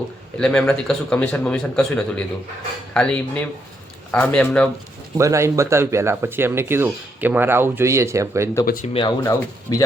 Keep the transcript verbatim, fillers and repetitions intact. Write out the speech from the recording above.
એટલે મેં એમનાથી કશું કમિશન બમિશન કશું નહોતું લીધું. ખાલી એમને આ મેં એમને બનાવીને બતાવ્યું પહેલાં, પછી એમને કીધું કે મારે આવું જોઈએ છે એમ કહીને, તો પછી મેં આવું ને આવું બીજા.